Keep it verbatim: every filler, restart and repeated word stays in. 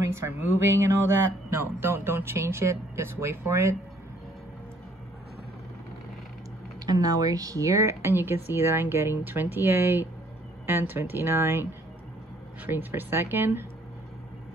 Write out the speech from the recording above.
Start moving and all that. No, don't don't change it. Just wait for it. And now we're here, and you can see that I'm getting twenty-eight and twenty-nine frames per second.